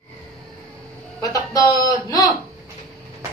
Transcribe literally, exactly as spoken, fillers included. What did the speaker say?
Patakdo, no!